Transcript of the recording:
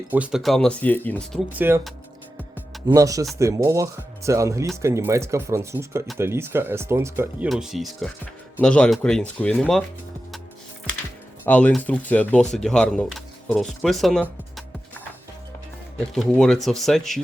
Ось така в нас є інструкція на шести мовах: це англійська, німецька, французька, італійська, естонська і російська. На жаль, української нема. Але інструкція досить гарно розписана. Як то говориться, все чітко.